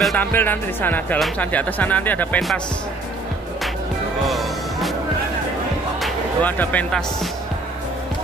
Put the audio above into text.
Tampil nanti di sana, dalam sana, di atas sana nanti ada pentas. Oh, ada pentas.